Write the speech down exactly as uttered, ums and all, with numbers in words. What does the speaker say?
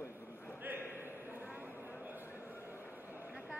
Друзья.